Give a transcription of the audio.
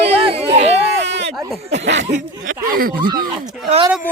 अरे.